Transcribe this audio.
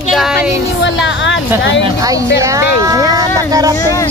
Guys. Paniniwalaan dahil hindi ko birthday. Ayan, nakarating.